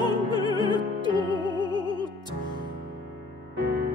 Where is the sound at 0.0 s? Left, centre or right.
Centre.